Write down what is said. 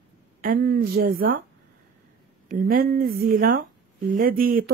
أنجز المنزل الذي.